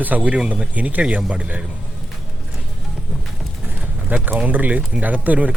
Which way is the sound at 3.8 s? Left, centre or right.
Right.